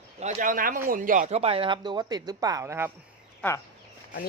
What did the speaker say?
เราจะเอาน้ำองุ่นหยอดเข้าไปนะครับ ดูว่าติดหรือเปล่านะครับ อ่ะ อันนี้